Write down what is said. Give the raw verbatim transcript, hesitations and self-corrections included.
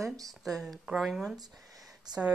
Herbs, the growing ones. So.